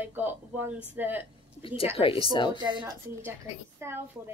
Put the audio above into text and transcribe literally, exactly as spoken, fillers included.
They've got ones that you decorate get like yourself. Four donuts and you decorate yourself, or they